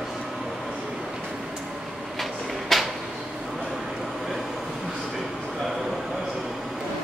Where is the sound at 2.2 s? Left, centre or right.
Centre.